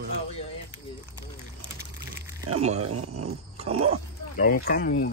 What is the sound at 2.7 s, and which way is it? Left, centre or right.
Speech, right.